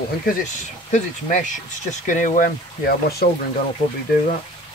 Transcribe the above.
And because it's mesh, it's just going to, yeah, my soldering gun will probably do that.